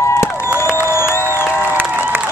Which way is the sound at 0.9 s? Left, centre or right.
Left.